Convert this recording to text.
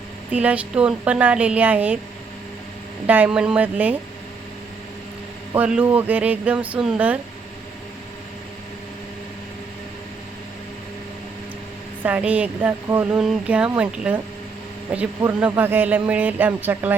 तिला स्टोन पण आलेले आहेत डायमंडमधले. पल्लू वगैरे एकदम सुंदर. साडी एकदा खोलून घ्या म्हटलं, म्हणजे पूर्ण बघायला मिळेल आमच्या.